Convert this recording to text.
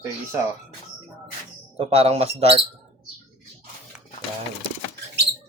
Ito yung isa, oh. Ito parang mas dark. Yan.